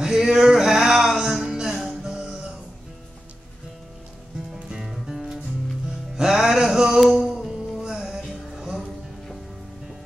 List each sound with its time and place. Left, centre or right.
0.0 s music: centre
4.6 s music: centre